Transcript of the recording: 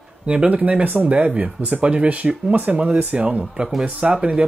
Lembrando que na Imersão Dev, você pode investir uma semana desse ano para começar a aprender a